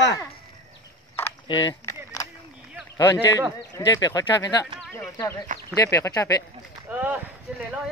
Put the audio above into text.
Nce pem qhov tsag pem ntag. Nce pem qhov tsag pem.